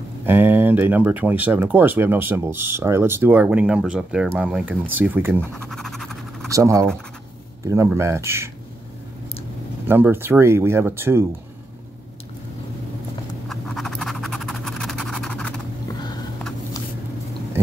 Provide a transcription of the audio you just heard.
And a number 27. Of course, we have no symbols. All right, let's do our winning numbers up there, Mom Lincoln. Let's see if we can somehow get a number match. Number 3, we have a 2.